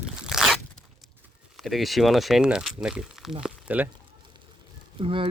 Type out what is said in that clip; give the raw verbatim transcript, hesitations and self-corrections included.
এটা কি শিমানো শাইন না নাকি? না। তাহলে?